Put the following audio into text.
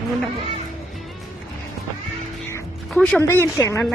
นู้นนะ คุณผู้ชมได้ยินเสียงนั้นไหม?